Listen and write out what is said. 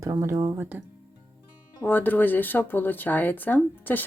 Промальовувати. О, друзі, що виходить? Це